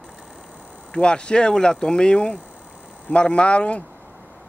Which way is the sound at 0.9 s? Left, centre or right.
Centre.